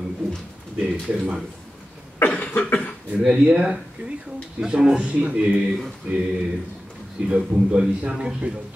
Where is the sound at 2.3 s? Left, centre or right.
Left.